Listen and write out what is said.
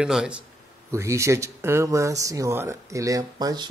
Nós. O Richard ama a senhora. Ele é apaixonado.